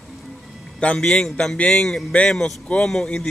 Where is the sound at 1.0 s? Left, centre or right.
Centre.